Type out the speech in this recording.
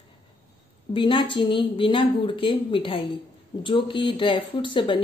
बिना चीनी बिना गुड़ के मिठाई, जो कि ड्राई फ्रूट से बनी।